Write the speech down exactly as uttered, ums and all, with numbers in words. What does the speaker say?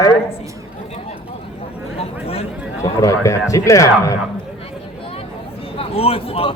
สองร้อยแปดสิบแล้วนะครับ โอ้ยผู้ออก